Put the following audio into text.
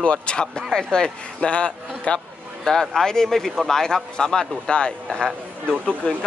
รวจจับได้เลยนะฮะครับแต่ไอ้นี่ไม่ผิดกฎหมายครับ สามารถดูดได้นะฮะดูดทุกคืน